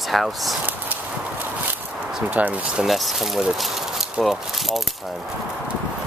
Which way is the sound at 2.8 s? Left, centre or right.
Centre.